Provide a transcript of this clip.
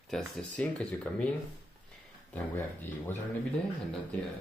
That's the sink as you come in. Then we have the water and the bidet, and at the